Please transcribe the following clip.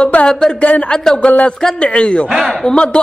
Baha berga in cadowga layska dhiciyo ummaddu.